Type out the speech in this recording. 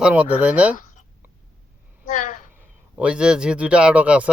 মধ্যে, তাই না? হ্যাঁ। ওই যে ঝি দুইটা আটক আছে।